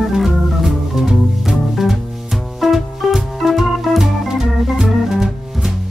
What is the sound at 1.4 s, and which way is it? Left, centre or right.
Music, centre.